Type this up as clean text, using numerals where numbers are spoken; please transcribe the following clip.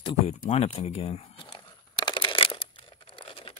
Stupid wind-up thing again.